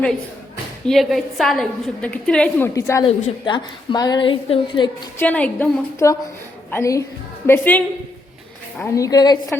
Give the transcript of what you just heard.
Guys, हे काही चाल ऐकू शकता, किती गाईज मोठी चाल ऐकू शकता. बघायला एक किचन आहे एकदम मस्त आणि बेसिंग आणि इकडे काही.